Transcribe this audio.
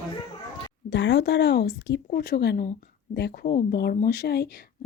দাঁড়াও দাঁড়াও, স্কিপ করছো কেন? দেখো বরমশাই।